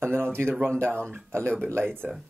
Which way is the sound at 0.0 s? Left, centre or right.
Right.